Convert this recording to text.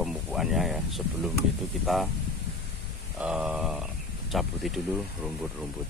Pemupukannya ya. Sebelum itu kita cabuti dulu rumput-rumput.